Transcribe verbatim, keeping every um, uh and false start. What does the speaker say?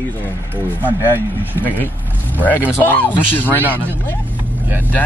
My dad used these shit. Nigga, Brad, give me some oils. Them shits ran out. Yeah,